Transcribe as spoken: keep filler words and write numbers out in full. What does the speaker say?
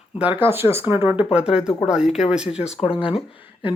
దరఖాస్తు చేసుకున్నటువంటి ప్రతి రైతు కూడా ఈకేవైసీ చేసుకోవడం కానీ.